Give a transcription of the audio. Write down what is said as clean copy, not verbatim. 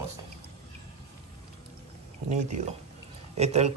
Nítido. Este es el